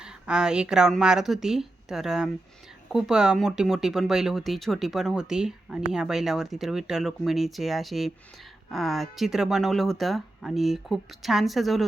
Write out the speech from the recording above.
एक राऊंड मारत होती. तर खूप मोठी मोठी पण बैल होती, छोटी पण होती. आणि ह्या बैलावरती तर विठ्ठल रुक्मिणीचे असे चित्र बनवलं होतं आणि खूप छान सजवलं.